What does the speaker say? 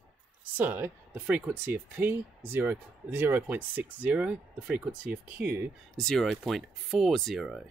So the frequency of P, 0.60, the frequency of Q, 0.40.